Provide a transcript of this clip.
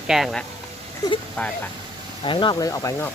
แกล้งแล้วไปไปไปข้างนอกเลยออกไปข้างนอก